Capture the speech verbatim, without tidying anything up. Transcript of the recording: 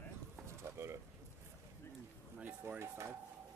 Top out at? ninety-four, ninety-five.